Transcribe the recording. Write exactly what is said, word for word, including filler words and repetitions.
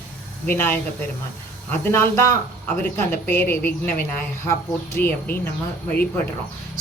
விநாயக பெருமான். அதனால்தான் அவருக்கு அந்த பேரை விக்ன விநாயகா போற்றி அப்படின்னு நம்ம வழிபடுறோம்.